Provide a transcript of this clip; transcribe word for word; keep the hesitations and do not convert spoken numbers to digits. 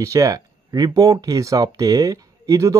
দিছে। ৰিপৰ্ট হিচাপতে এইটো।